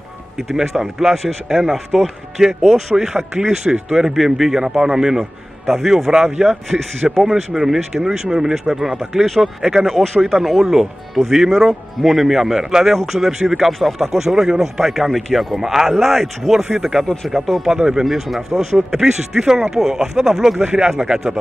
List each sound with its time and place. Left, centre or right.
0.4 s speech: centre
1.1 s speech: centre
9.6 s speech: centre
9.8 s speech: centre
18.0 s speech: centre